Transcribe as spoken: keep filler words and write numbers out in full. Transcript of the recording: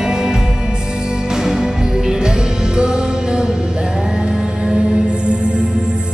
It ain't gonna last.